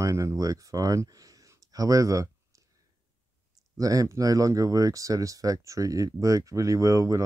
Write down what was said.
And work fine. However, the amp no longer works satisfactory. It worked really well when